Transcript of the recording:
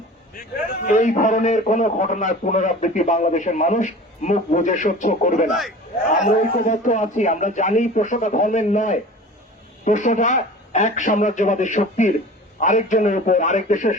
এই ধরনের কোন ঘটনার পুনরাবৃত্তি বাংলাদেশের মানুষ মুখ বুজে সহ্য করবে না। আমরা ঐক্যবদ্ধ আছি। আমরা জানি প্রশ্নটা ধর্মের নয়, প্রশ্নটা এক সাম্রাজ্যবাদের শক্তির আরেকজনের উপর, আরেক দেশের।